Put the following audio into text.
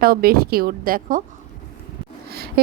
বেশ কিউট দেখো।